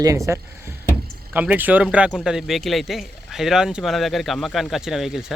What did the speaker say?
Sir. Complete showroom track ఉంటుంది vehicle అయితే. హైదరాబాద్ నుంచి మన దగ్గరికి అమ్మకానికి వచ్చిన వెహికల్ సార్.